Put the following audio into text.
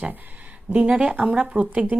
যায়। ডিনারে আমরা প্রত্যেক দিন।